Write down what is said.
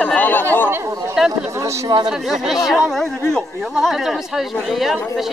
تنطلبوا من صحاب الجمعية باش.